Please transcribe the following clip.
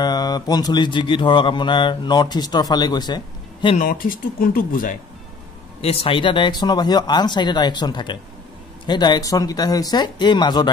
45 degree ধৰক আপোনাৰ north ইষ্টৰ ফালে গৈছে। সেই নৰ্থ ইষ্টটো কোনটোক বুজায়? এই চাৰিটা ডাইৰেকশ্যনৰ বাহিৰেও আন চাৰিটা ডাইৰেকশ্যন থাকে। সেই ডাইৰেকশ্যনকেইটা হৈছে এই মাজৰ।